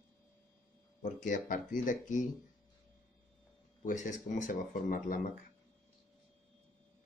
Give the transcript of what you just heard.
Porque a partir de aquí, pues es como se va a formar la hamaca.